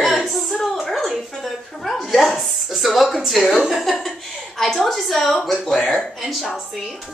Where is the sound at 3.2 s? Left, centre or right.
Centre.